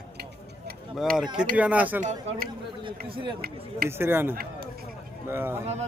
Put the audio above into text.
बर, किती वेळा असेल? तिसऱ्यानं. बर.